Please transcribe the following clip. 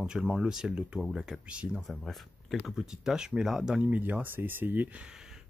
Éventuellement le ciel de toit ou la capucine, enfin bref, quelques petites tâches, mais là, dans l'immédiat, c'est essayer.